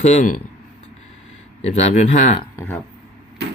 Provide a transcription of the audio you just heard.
ครึ่ง 13.5 นะครับ